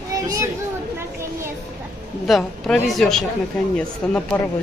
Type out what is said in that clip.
Провезут наконец-то. Да, провезешь их наконец-то на паровоз.